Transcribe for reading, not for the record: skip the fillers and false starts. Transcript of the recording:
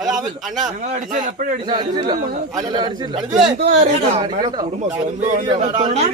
അണ്ണാ. ഞങ്ങൾ അടിച്ചില്ല, എപ്പോഴും അടിച്ചില്ല. അടിച്ചില്ല. അമ്മയുടെ കുടുംബം സ്വന്തം.